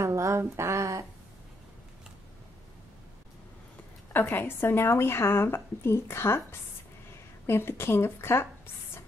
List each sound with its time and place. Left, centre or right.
0.0 s speech: right
4.1 s a woman's voice: left
7.4 s a woman's voice: left